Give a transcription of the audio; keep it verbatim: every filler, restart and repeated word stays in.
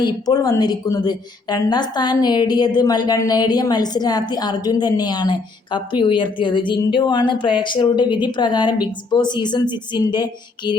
ഇപ്പോൾ വന്നിരിക്കുന്നത്. രണ്ടാം സ്ഥാനം നേടിയത് നേടിയ മത്സരാർത്ഥി അർജുൻ തന്നെയാണ് കപ്പ് ഉയർത്തിയത്. ജിന്റോ ആണ് പ്രേക്ഷകരുടെ വിധി പ്രകാരം big boss season സിക്സിന്റെ.